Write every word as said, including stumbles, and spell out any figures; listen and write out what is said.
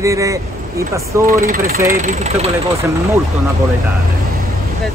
Vedere i pastori, i presepi, tutte quelle cose molto napoletane.